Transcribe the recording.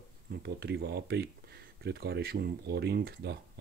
împotriva apei. Cred că are și un o-ring, da.